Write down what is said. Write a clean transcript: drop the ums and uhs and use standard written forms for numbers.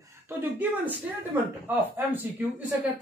तो जो given statement of MCQ, इसे कहते